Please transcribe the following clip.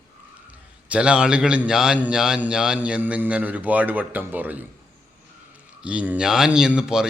ചില ആളുകൾ ഞാൻ ഞാൻ ഞാൻ എന്നിങ്ങനെ ഒരുപാട് വട്ടം പറയും. ഈ ഞാൻ എന്ന്